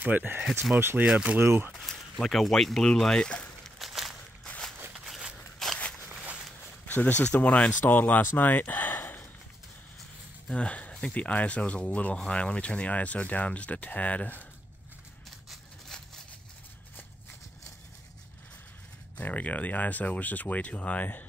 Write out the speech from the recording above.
But it's mostly a blue, like a white blue light. So this is the one I installed last night. I think the ISO is a little high. Let me turn the ISO down just a tad. There we go. The ISO was just way too high.